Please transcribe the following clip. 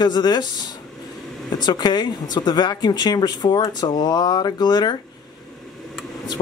Because of this, it's okay. That's what the vacuum chamber's for. It's a lot of glitter. That's